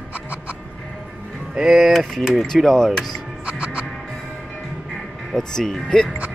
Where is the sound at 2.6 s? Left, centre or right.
Centre.